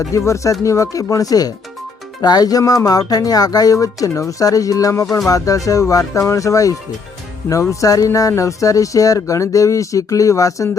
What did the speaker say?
વરસાદની વકી પણ છે. રાજ્યમાં માવઠાની આગાહી વચ્ચે નવસારી જિલ્લામાં પણ વાદળછાયું વાતાવરણ છવાયું છે. નવસારીના નવસારી શહેર, ગણદેવી, ચીખલી, વાસંદા.